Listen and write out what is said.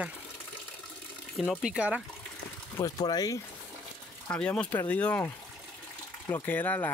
Y no picara, pues por ahí habíamos perdido lo que era